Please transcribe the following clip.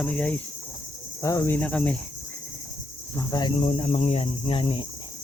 Kami guys. Pauwi na kami. Makain muna amang yan, ngani.